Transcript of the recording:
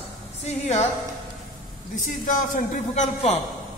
See here, this is the centrifugal pump.